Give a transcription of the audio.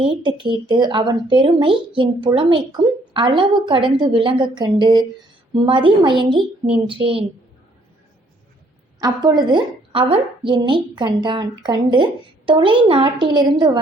கேட்டு கேட்டு அவன் பெருமை என் புலமைக்கும் அளவு கடந்து விளங்கக் கண்டு மதிமயங்கி நின்றேன். அப்பொழுது அவன் என்னை கண்டான். கண்டு தொலை நாட்டிலிருந்து.